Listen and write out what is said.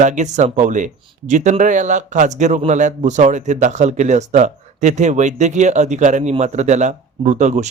जागीच संपवले. जितेंद्र याला खाजगी रुग्णालयात भुसावळ येथे दाखल केले असता तेथे वैद्यकीय अधिकाऱ्यांनी मात्र त्याला मृत घोषित.